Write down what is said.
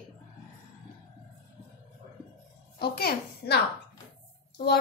Okay, now what